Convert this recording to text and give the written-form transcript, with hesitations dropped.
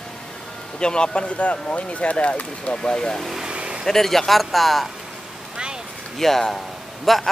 Jam 8 kita mau ini, saya ada itu di Surabaya. Saya dari Jakarta. Main. Iya. Mbak.